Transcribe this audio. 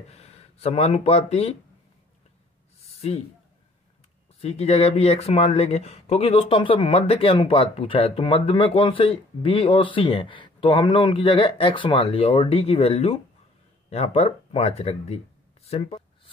समानुपाती सी, सी की जगह भी x मान लेंगे, क्योंकि दोस्तों हमसे मध्य के अनुपात पूछा है, तो मध्य में कौन से b और c हैं, तो हमने उनकी जगह x मान लिया और d की वैल्यू यहाँ पर 5 रख दी। सिंपल।